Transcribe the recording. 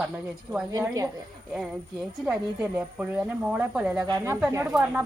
പറഞ്ഞു ചേച്ചിക്ക് വയ്യാഴ, ചേച്ചിന്റെ അനിയത്തിയല്ലേ എപ്പോഴും എന്നെ മോളെ പോലെയല്ല. കാരണം അപ്പം എന്നോട് പറഞ്ഞാൽ.